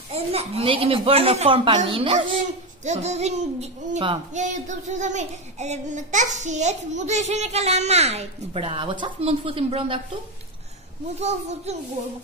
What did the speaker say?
Ne kemi bërë në formë paninesh. Do të një YouTube që të mirë. Edhe me ta shihet, mund të ishin e kalamajt. Bravo, çfarë mund të fusim brenda këtu? Mund të fusim gurë.